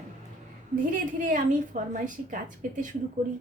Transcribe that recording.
ধীরে ধীরে আমি ফরমাইশি কাজ পেতে শুরু করি।